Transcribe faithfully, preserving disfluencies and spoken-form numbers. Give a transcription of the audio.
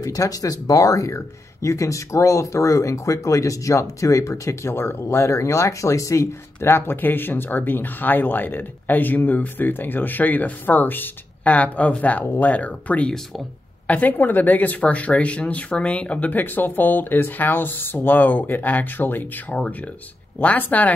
If you touch this bar here, you can scroll through and quickly just jump to a particular letter, and you'll actually see that applications are being highlighted as you move through things. It'll show you the first app of that letter. Pretty useful. I think one of the biggest frustrations for me of the Pixel Fold is how slow it actually charges. Last night I